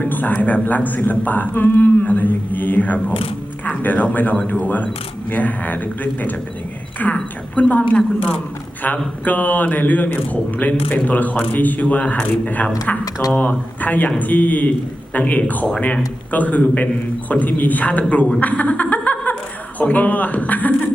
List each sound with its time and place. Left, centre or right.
0.0 s a man's voice: left
18.3 s a sound: left
19.8 s a man's voice: left